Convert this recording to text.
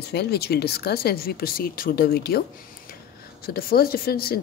Well, which we'll discuss as we proceed through the video. So the first difference in